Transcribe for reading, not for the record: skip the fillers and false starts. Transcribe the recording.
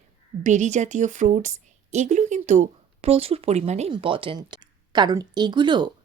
বেরি জাতীয় ফ্রুটস, এগুলো কিন্তু প্রচুর পরিমাণে ইম্পর্ট্যান্ট, কারণ এগুলো